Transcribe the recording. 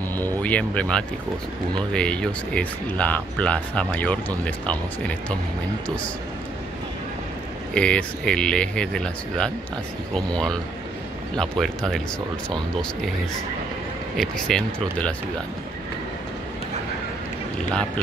Muy emblemáticos. Uno de ellos es la Plaza Mayor, donde estamos en estos momentos. Es el eje de la ciudad, así como la Puerta del Sol. Son dos ejes epicentros de la ciudad. La